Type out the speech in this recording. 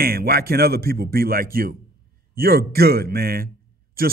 Man, why can't other people be like you? You're good, man. Just